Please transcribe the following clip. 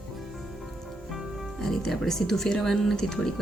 આ રીતે આપણે સીધું ફેરવવાનું નથી, થોડીક.